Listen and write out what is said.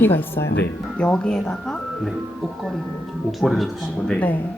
가 있어요. 네. 여기에다가 네. 옷걸이를 좀 두고 싶어요. 옷걸이를 두시고, 네. 네.